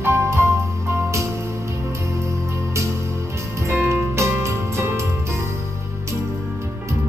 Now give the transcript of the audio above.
(no speech)